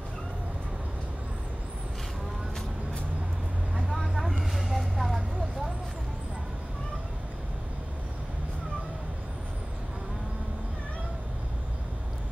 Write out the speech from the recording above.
Ah, tá. Ah, então a carne deve estar lá 2 horas, você nem vai. Ah, tá.